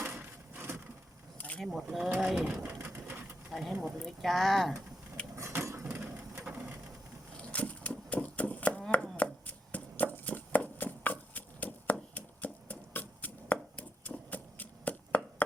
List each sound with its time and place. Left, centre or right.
0.0 s wood: right
1.4 s a sound: centre
1.6 s speech: centre
2.8 s bird: right
3.5 s speech: centre
5.4 s vehicle: right
6.0 s a sound: right
7.5 s chopping: centre